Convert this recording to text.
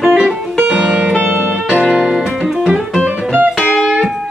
(no speech)